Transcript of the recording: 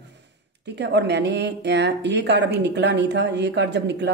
ठीक है। और मैंने ये कार्ड अभी निकला नहीं था, ये कार्ड जब निकला।